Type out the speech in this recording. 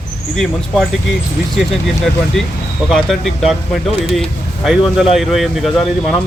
ఇది మున్సిపాలిటీకి రిజిస్ట్రేషన్ చేసినటువంటి ఒక అథెంటిక్ డాక్యుమెంట్. ఇది 528 గజాలు. ఇది మనం.